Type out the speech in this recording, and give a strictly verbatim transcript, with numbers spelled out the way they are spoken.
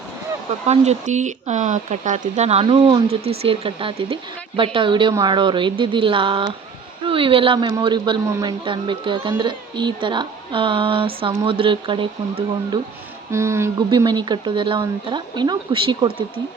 ಪಪ್ಪನ ಜೊತೆ ಕಟ್ಟಾತಿದ್ದ, ನಾನು ಅವನ ಜೊತೆ ಸೇರಿ ಕಟ್ಟಾತಿದ್ದೆ. ಬಟ್ ವಿಡಿಯೋ ಮಾಡೋರು ಇದ್ದಿದ್ದಿಲ್ಲ. ಇವೆಲ್ಲ ಮೆಮೊರೇಬಲ್ ಮೂಮೆಂಟ್ ಅನ್ಬೇಕು. ಯಾಕಂದ್ರೆ ಈ ಥರ ಸಮುದ್ರ ಕಡೆ ಕುಂತ್ಕೊಂಡು ಗುಬ್ಬಿ ಮನೆ ಕಟ್ಟೋದೆಲ್ಲ ಒಂಥರ ಏನೋ ಖುಷಿ ಕೊಡ್ತೈತಿ.